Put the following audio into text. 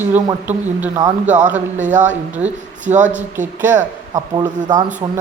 இரு மட்டும் இன்று 4 ஆகவில்லையா என்று சிவாஜி கேட்க, அப்பொழுது தான் சொன்ன.